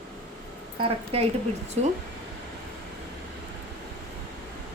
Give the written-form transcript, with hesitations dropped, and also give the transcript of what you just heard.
കറക്റ്റായിട്ട് പിടിച്ചു.